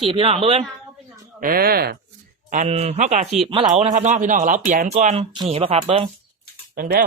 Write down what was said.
พี่น้องเบิ่ง เออ อันเฮากะสิมาเหลานะครับเนาะพี่น้องเหลาเปียกันก่อนนี่บ่ครับเบิ่ง เบิ่งเด้อ